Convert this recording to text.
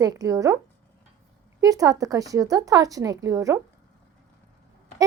Ekliyorum. Bir tatlı kaşığı da tarçın ekliyorum.